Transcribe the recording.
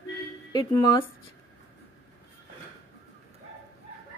It must.